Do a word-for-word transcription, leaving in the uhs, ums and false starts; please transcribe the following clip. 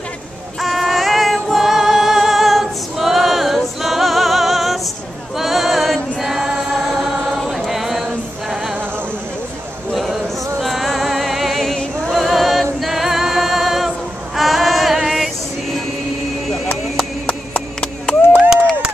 I once was lost, but now am found. Was blind, but now I see.